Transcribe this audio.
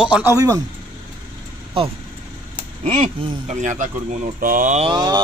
On off, Bang. Off. Ternyata gur ngono tok.